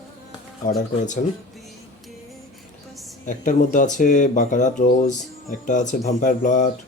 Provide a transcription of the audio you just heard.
Order করেছেন। একটার মধ্যে আছে বাকারাত রোজ, একটা আছে ভ্যাম্পায়ার ব্লাড,